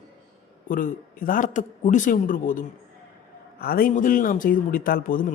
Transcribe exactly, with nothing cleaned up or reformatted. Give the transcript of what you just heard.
ஒரு யதார்த்த குடிசை ஒன்று போதும், அதை முதலில் நாம் செய்து முடித்தால் போதும்.